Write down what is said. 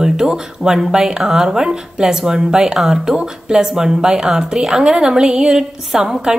To 1 by R1 plus 1 by R2 plus 1 by R3. അങ്ങനെ നമ്മൾ ഈ ഒരു സം.